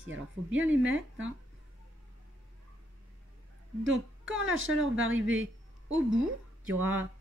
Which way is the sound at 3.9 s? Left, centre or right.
Right.